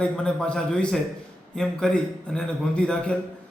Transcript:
મને પાછા જોઈશે એમ કરી અને એને ગોંધી રાખેલ.